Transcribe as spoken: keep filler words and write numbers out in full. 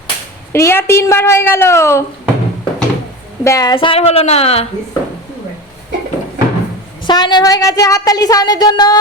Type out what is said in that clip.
রিয়া তিনবার হয়ে গেল, ব্যাস আর হলো না। সায়নের হয়ে গেছে, হাততালি সায়নের জন্য।